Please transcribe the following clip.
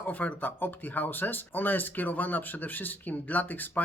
Oferta OptiHouses. Ona jest skierowana przede wszystkim dla tych z